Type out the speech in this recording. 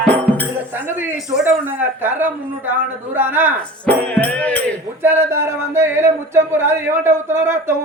ఇలా సంగతి ఈ చోట ఉండగా కర్ర మున్నుట దూరానా ముత్యాల దారం అందా ఏలే ముచ్చంపు రాదు. ఏమంటే ఉత్తరం రాస్తావు?